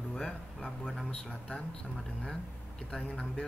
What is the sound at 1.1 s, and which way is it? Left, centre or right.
Speech, centre.